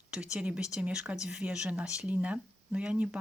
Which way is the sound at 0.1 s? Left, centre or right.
Centre.